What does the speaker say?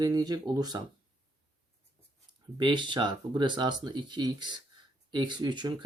Düzenleyecek olursam 5 çarpı burası aslında 2x eksi 3'ün.